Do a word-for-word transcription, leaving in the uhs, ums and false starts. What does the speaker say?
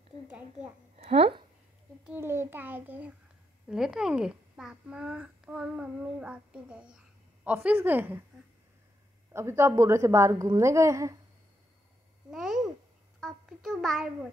इतनी जल्दी आए। हाँ, इतनी लेट आए थे। लेट आएंगे? पापा और मम्मी वापिस गए हैं। ऑफिस गए हैं? अभी तो आप बोल रहे थे बाहर घूमने गए हैं। नहीं, अभी तो बाहर बोल।